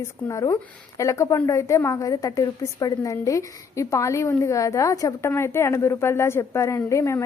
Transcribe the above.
తీసుకున్నారు. ఎలకపండు అయితే మాకైతే 30 రూపీస్ పడిందండి. ఈ పాలి ఉంది కదా, చెప్పటం అయితే 80 రూపాయల దా చెప్పారండి. మేము.